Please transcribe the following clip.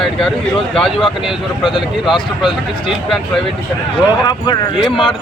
నాయుడు గారు ఈరోజు గాజువాక నియోజకవర్గ ప్రజలకి, రాష్ట్ర ప్రజలకి స్టీల్ ప్లాంట్ ప్రైవేటీకరణ ఏం మాట?